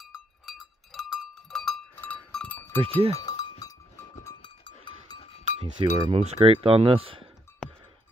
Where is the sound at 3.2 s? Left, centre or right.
Centre.